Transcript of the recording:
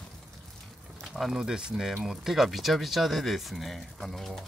ですね、もう手がびちゃびちゃでですね、